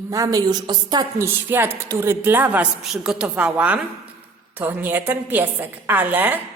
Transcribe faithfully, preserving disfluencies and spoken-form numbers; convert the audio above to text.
Mamy już ostatni świat, który dla Was przygotowałam. To nie ten piesek, ale.